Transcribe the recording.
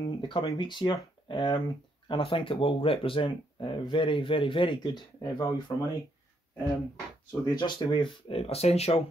the coming weeks here, and I think it will represent very, very, very good value for money. So the Adjustiwave Essential,